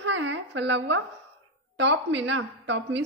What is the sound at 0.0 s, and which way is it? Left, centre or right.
A woman's voice, right.